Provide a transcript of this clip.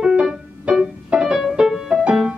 (no speech)